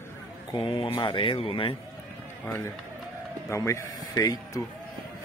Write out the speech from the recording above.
Com amarelo, né? Olha, dá um efeito.